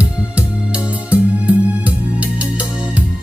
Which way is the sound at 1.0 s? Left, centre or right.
Right.